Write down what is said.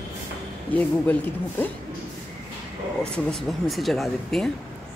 ये गूगल की धूप है और सुबह सुबह हम इसे जला देते हैं।